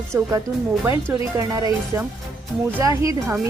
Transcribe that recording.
चौकातून mobile चोरी करणारा इसम मुजाहिद हमीद.